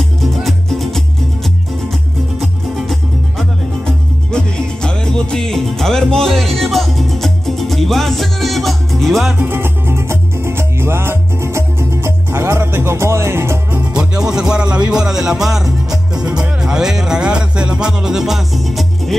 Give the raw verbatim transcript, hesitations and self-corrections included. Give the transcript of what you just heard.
Ándale, Guti. A ver, Guti. A ver, Mode. Iván. Iván. Iván. Agárrate con Mode, porque vamos a jugar a la víbora de la mar. A ver, agárrense de la mano los demás.